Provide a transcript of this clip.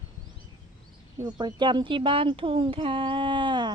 อยู่ประจำที่บ้านทุ่งค่ะ